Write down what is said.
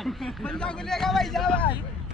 पंजा खुलेगा भाई, जा भाई।